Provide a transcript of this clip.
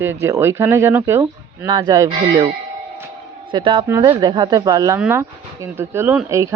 যে ওইখানে যেন কেউ না যায় ভুলেও, সেটা আপনাদের দেখাতে পারলাম না। কিন্তু চলুন।